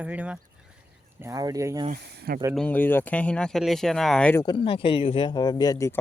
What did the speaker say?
વીણમાં. ને આવડી અહીંયા આપણે ડુંગળી તો ખેંચી નાખેલી છે અને આ હાર્યું કરી નાખેલું છે. હવે 2 દી.